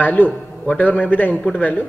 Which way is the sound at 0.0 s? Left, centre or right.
Left.